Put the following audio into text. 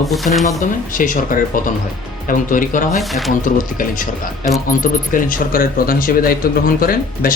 অভ্যুত্থানের মাধ্যমে সেই সরকারের পতন হয় এবং তৈরি করা হয় এক অন্তর্বর্তীকালীন সরকার এবং অন্তর্বর্তীকালীন সরকারের প্রধান হিসেবে দায়িত্ব গ্রহণ করেন।